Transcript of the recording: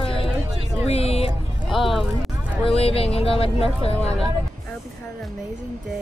We're leaving and going back to North Carolina. I hope you've had an amazing day.